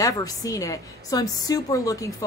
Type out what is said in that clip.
Never seen it. So I'm super looking forward.